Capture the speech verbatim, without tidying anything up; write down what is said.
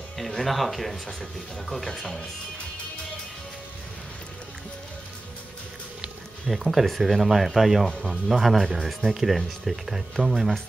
えー、上の歯をきれいにさせていただくお客様です。えー、今回ですね、上の前歯よんほんの歯並びをですね、きれいにしていきたいと思います。